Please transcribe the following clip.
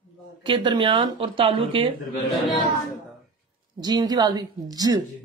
के दरमियान और तालू के जीम की बात भी ज।